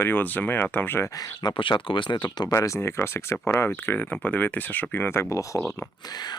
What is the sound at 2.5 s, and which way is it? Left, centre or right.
Speech, left.